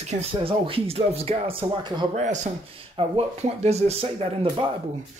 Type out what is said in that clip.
Says, oh, he loves God, so I can harass him. At what point does it say that in the Bible?